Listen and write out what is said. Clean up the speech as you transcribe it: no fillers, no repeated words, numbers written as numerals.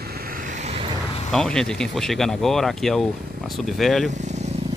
Então, gente, quem for chegando agora, aqui é o Açude Velho.